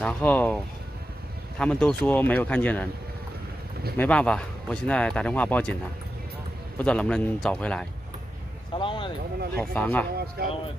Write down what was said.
然后他们都说没有看见人，没办法，我现在打电话报警了，不知道能不能找回来。好烦啊！